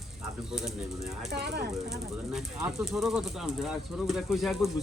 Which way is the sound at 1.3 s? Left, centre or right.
Right.